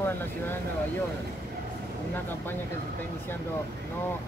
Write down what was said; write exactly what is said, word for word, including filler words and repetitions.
En la ciudad de Nueva York, una campaña que se está iniciando no.